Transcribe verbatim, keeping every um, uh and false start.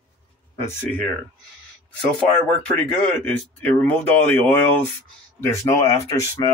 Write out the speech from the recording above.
Let's see here. So far, it worked pretty good. It, it removed all the oils. There's no after smell.